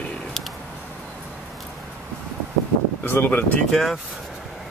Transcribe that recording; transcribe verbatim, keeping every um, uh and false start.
There's a little bit of decaf.